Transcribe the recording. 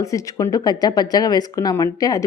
ఇచ్చుకుంటూ కచ్చా పచ్చగా వేసుకున్నామంటే అది.